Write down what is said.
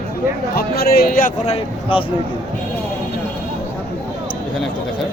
আপনার এই ইয়া করার কাজ নেই। এখানে একটা দেখেন।